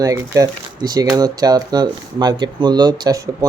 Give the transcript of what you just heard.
এক একটা শেখানো হচ্ছে। আর আপনার মার্কেট মূল্য 400।